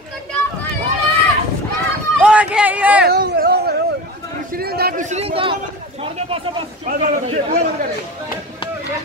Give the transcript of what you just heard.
ओए, केह् है? कुछ नहीं होंदा, कुछ नहीं होंदा।